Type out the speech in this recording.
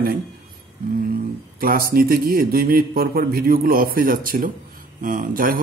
নাই। ক্লাস নিতে গিয়ে 2 মিনিট পর পর ভিডিওগুলো অফ হয়ে যাচ্ছিল। যাই হোক।